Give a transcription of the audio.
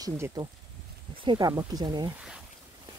이제 또 새가 먹기 전에.